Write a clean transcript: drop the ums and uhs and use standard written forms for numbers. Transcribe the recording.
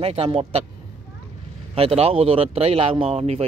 នេះតាមមាត់ទឹកហើយទៅដល់អូតូរ៉ុតត្រីឡើងមកនេះវិញ។